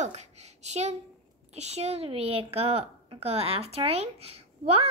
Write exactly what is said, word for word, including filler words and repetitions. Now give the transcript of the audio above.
Should should we go go after him? Why?